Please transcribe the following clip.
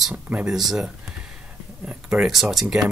Maybe there's a very exciting game.